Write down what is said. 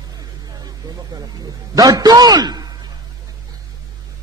دا ټول.